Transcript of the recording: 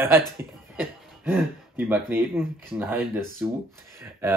Die Magneten knallen das zu.